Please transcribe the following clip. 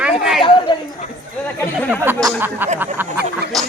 தவறு.